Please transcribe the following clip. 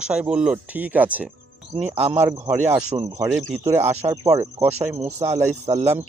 কসাই বলল, ঠিক আছে, আপনি আমার ঘরে আসুন। ঘরের ভিতরে আসার পর কসাই মুসা আলাইহিসসালাম।